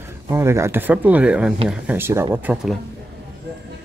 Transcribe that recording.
Oh, they got a defibrillator in here. I can't see that word properly.